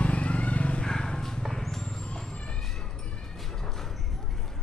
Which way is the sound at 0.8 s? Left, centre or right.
Left.